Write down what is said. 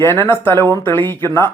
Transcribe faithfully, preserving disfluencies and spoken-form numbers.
ജനന സ്ഥലവും തെളിയിക്കുന്ന.